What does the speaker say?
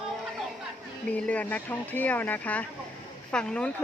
มีเรือนักท่องเที่ยวนะคะ ฝั่งนู้นคือ